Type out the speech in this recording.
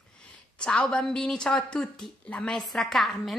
Ciao bambini, ciao a tutti, la maestra Carmen.